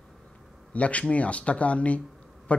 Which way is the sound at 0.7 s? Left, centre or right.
Left.